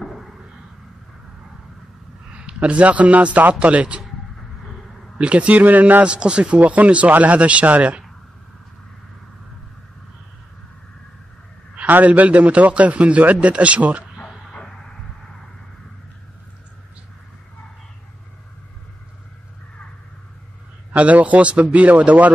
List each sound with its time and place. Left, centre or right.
0.0 s a sound: centre
2.3 s a man's voice: right
5.1 s a man's voice: right
6.0 s a man's voice: right
11.9 s a man's voice: right
20.9 s a man's voice: right